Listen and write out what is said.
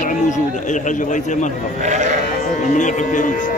موجودة، اي حاجة بغيتيها مرحبا، المليح والكريم.